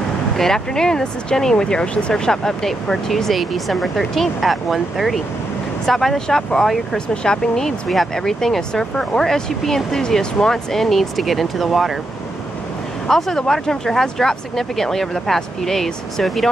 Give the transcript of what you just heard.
Good afternoon, this is Jenny with your Ocean Surf Shop update for Tuesday, December 13th at 1:30. Stop by the shop for all your Christmas shopping needs. We have everything a surfer or SUP enthusiast wants and needs to get into the water. Also, the water temperature has dropped significantly over the past few days, so if you don't